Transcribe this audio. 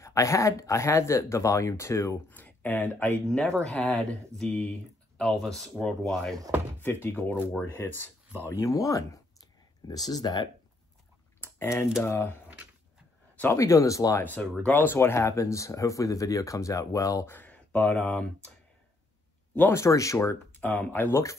I had the volume 2, and I never had the Elvis Worldwide 50 Gold Award Hits Volume 1. And this is that. And so I'll be doing this live. So regardless of what happens, hopefully the video comes out well. But long story short, I looked